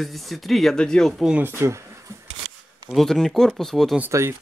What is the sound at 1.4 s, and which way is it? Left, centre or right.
Speech, right.